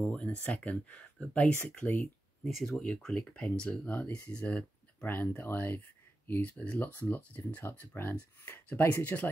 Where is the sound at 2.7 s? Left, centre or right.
Centre; by 6.5 s left.